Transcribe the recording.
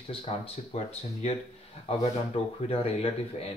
Das Ganze portioniert, aber dann doch wieder relativ